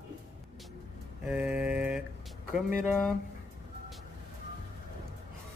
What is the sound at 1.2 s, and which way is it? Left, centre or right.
Mantra, centre.